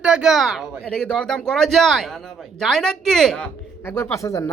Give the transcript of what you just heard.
টাকা। হ্যাঁ ভাই। এটা কি দরদাম করা যায়? না, না ভাই। যায় নাকি? না। একবার 5000 না।